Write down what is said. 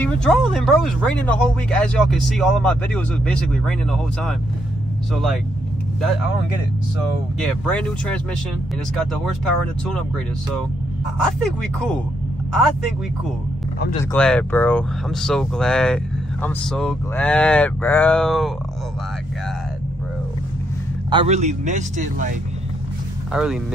Even drawing, bro. It was raining the whole week. As y'all can see, all of my videos, it was basically raining the whole time. So like that, I don't get it. So yeah, brand new transmission, and it's got the horsepower and the tune upgraded. So I think we cool. I think we cool. I'm just glad, bro. I'm so glad. I'm so glad, bro. Oh my God, bro. I really missed it. Like, I really missed.